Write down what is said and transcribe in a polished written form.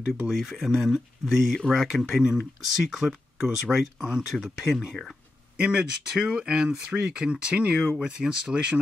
I do believe, and then the rack and pinion C-clip goes right onto the pin here. Image 2 and 3 continue with the installation.